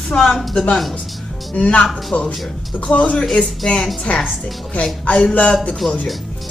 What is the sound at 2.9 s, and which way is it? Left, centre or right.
Speech, left.